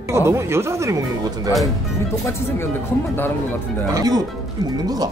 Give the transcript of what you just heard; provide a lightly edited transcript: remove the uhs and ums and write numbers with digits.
이거 너무 여자들이 먹는 것 같은데. 아니, 우리 똑같이 생겼는데 컵만 다른 것 같은데. 아, 이거 먹는 거가?